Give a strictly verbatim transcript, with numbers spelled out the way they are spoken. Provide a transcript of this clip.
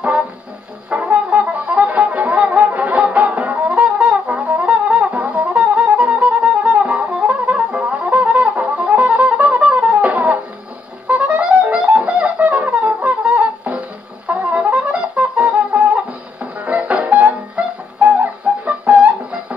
(no speech)